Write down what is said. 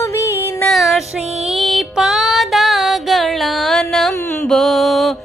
ಶ್ರೀಪಾದಗಳ ನಂಬೋ.